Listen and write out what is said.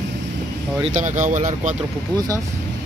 Ahorita me acabo de volar 4 pupusas.